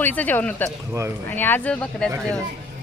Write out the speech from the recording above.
पोळीचं जेवण होतं आणि आज बकऱ्याचं जेवण.